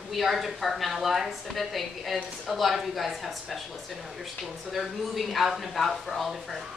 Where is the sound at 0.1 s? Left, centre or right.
Centre.